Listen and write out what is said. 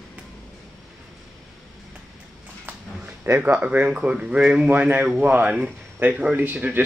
They've got a room called Room 101. They probably should have just